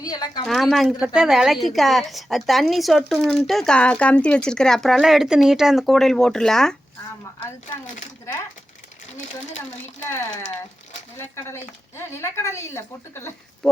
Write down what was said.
ஆமாங்க, இப்போ தான் விளக்கி தண்ணி சொட்டுங்கன்ட்டு கமுத்தி வச்சிருக்கிறேன். அப்புறம் எல்லாம் எடுத்து நீட்டாக அந்த கூடையில் போட்டுடலாம். ஆமாம், அதுக்கு தான் அங்கே வச்சிருக்கிறேன். இன்னைக்கு வந்து நம்ம வீட்டில் நிலக்கடலை, நிலக்கடலை இல்லை, பொட்டுக்கடலை.